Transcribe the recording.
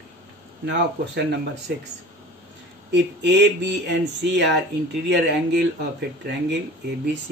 Now question number 6. If A, B and C are interior angle of a triangle ABC,